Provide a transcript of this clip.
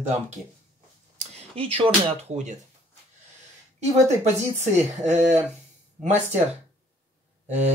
Дамки. И черный отходит. И в этой позиции мастер